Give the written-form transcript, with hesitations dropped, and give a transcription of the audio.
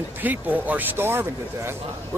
People are starving to death.